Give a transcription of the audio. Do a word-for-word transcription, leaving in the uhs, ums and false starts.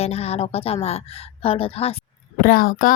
นะคะ เราก็จะมาพอเราทอดเราก็